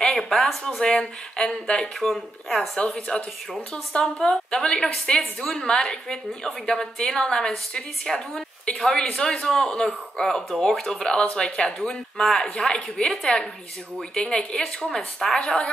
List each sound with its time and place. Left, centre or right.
0.0 s a sound: centre
0.9 s a woman's voice: centre
2.0 s a woman's voice: centre